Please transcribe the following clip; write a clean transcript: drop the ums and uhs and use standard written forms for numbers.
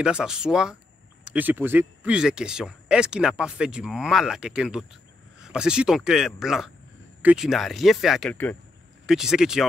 Il doit s'asseoir et se poser plusieurs questions. Est-ce qu'il n'a pas fait du mal à quelqu'un d'autre? Parce que si ton cœur est blanc, que tu n'as rien fait à quelqu'un, que tu sais que tu es